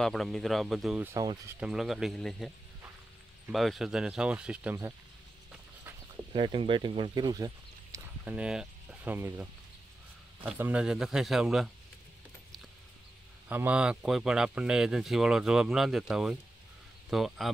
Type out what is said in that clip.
આપણા મિત્રો આ બધું સાઉન્ડ સિસ્ટમ લગાડેલી છે. 22,000ની સાઉન્ડ સિસ્ટમ છે. લાઇટિંગ બાઇટિંગ પણ કર્યું છે. અને શું મિત્રો, આ તમને જે દેખાય છે આવડા, આમાં કોઈ પણ આપણને એજન્સીવાળો જવાબ ના દેતા હોય તો આ.